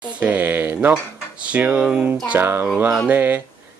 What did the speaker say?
せーの、しゅんちゃんはね。